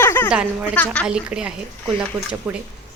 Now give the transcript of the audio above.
दानवाडच्या अलीकडे आहे, कोल्हापूरच्या पुढे.